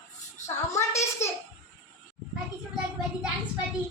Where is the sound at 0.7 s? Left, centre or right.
Left.